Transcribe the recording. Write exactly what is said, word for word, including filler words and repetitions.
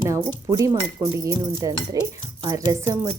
ನಾವು ಪುಡಿ ಮಾಡಿಕೊಂಡು ಏನು ಅಂತಂದರೆ ಆ ರಸಮ್.